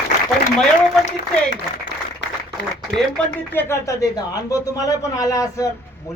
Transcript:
पण मयाळू पण तितके एकदम, प्रेम पण तितके करतात एकदम. अनुभव तुम्हाला पण आला असेल.